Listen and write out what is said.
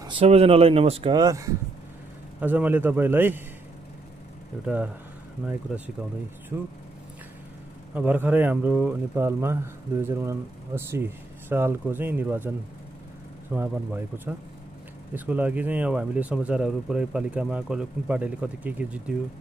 सबैजनालाई नमस्कार। आज मैले तपाईलाई एउटा नयाँ कुरा सिकाउँदै छु। भर्खरै हाम्रो नेपालमा 2079 सालको चाहिँ निर्वाचन समापन भएको छ। यसको लागि चाहिँ अब हामीले समाचारहरू पुरै पालिकामा कुन पार्टीले कति के के जित्यो।